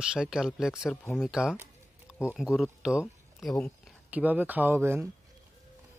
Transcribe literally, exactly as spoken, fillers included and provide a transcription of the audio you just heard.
ক্যালপ্লেক্সের ভূমিকা ও গুরুত্ব এবং কিভাবে খাওয়াবেন।